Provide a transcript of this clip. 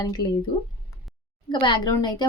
లేదు. ఇంకా బ్యాక్గ్రౌండ్ అయితే.